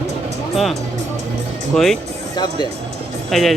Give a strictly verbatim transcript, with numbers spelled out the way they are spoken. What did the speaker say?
হ্যাঁ, কই? চাপ দেন। এই যে।